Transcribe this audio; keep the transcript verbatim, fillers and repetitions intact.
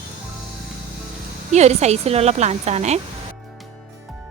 ഈ ഒരു സൈസിലുള്ള പ്ലാന്റ്സ് ആണേ.